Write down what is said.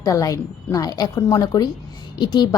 Line না, এখন মনে করি এটি।